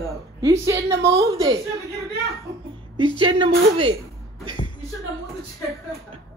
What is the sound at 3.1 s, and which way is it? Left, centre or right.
Speech, centre.